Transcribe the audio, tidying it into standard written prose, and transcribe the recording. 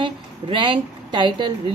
Rank, title.